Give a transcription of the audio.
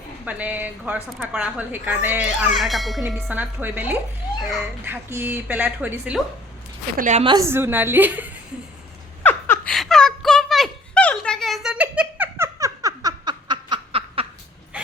মানে ঘৰ চফা কৰা হ'ল, সেইকাৰণে আলনাৰ কাপোৰখিনি বিচনাত থৈ মেলি ঢাকি পেলাই থৈ দিছিলোঁ। এইফালে আমাৰ জোনালী আকৌ পাই উল্টাকে এজনী।